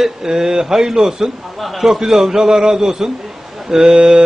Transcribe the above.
Hayırlı olsun. Çok güzel olmuş. Allah razı olsun.